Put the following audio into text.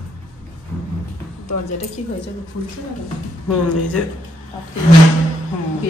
দরজাটা কি হয়েছে, খুলছে না? এই যে। আটকে।